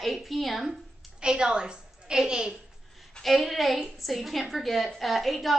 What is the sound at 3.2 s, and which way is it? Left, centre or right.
A woman's voice, centre.